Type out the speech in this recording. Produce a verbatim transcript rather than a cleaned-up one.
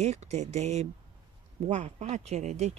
De o afacere, de.